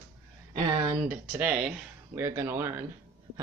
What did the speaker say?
And today we are going to learn.